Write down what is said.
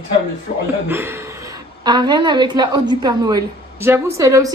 Putain, mais Floriane. Arène avec la hotte du Père Noël. J'avoue, celle-là aussi.